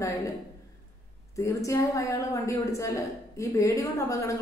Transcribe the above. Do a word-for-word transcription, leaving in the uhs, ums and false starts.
ഉണ്ടായാൽ തീർച്ചയായും അയാൾ വണ്ടി ഓടിച്ചാൽ ഈ പേടി കൊണ്ട് അപകടങ്ങൾ.